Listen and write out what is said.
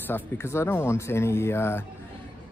Stuff because I don't want any.